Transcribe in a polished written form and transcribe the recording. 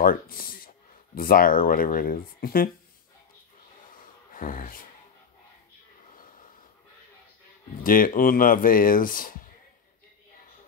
Heart's Desire, whatever it is. De una vez.